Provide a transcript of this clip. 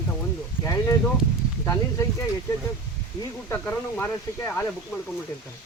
ಅಂತ ಒಂದು. ಎರಡನೇದು, ದನಿನ ಸಂಖ್ಯೆ ಹೆಚ್ಚೆಚ್ಚು. ಈಗ ಹುಟ್ಟ ಕರನು ಮಹಾರಾಷ್ಟ್ರಕ್ಕೆ ಆಲೆ ಬುಕ್ ಮಾಡ್ಕೊಂಬಿಟ್ಟಿರ್ತಾರೆ.